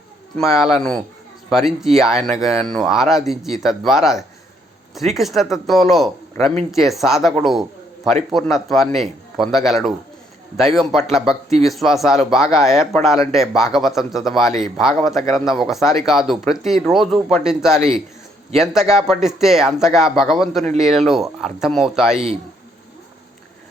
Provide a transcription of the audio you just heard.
మహాత్మ్యాలను స్మరించి ఆయనను ఆరాధించి తద్వారా శ్రీకృష్ణతత్వంలో రమించే సాధకుడు పరిపూర్ణత్వాన్ని పొందగలడు. దైవం పట్ల భక్తి విశ్వాసాలు బాగా ఏర్పడాలంటే భాగవతం చదవాలి. భాగవత గ్రంథం ఒకసారి కాదు, ప్రతిరోజు పఠించాలి. ఎంతగా పఠిస్తే అంతగా భగవంతుని లీలలు అర్థమవుతాయి.